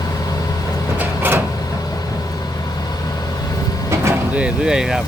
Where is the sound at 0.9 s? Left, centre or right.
Right.